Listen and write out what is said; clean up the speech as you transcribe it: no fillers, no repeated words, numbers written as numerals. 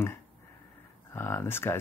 This guy's